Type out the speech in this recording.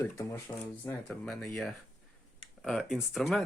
Тому що, знаєте, в мене є інструмент.